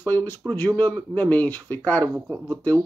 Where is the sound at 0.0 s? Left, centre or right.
Left.